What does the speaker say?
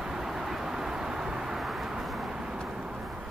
(no speech)